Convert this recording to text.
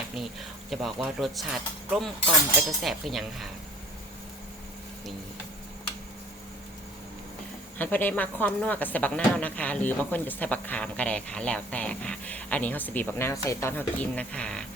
นี่จะบอกว่ารสชาติกลมกล่อมไปจะแซ่บคือหยังค่ะ นี่ หันไปได้มาความนัวกับใส่บักนาวนะคะ หรือบางคนจะใส่บักขามก็ได้ค่ะ แล้วแต่ค่ะ อันนี้เขาสบีบักนาวใส่ตอนเขากินนะคะ